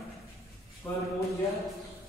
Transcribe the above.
पर मोल या।